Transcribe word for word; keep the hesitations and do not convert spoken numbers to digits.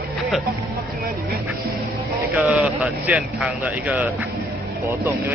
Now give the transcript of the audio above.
一个很健康的一个活动，因为。